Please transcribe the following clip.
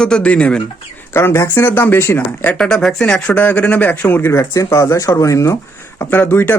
তো দিয়ে নেবেন, কারণ ভ্যাকসিনের দাম বেশি না। একটা ভ্যাকসিন 100 টাকা করে নেবে, 100 মুরগির ভ্যাকসিন পাওয়া যায় সর্বনিম্ন। আপনারা দুইটা।